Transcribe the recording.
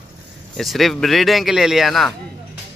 ये सिर्फ ब्रीडिंग के लिए लिया ना?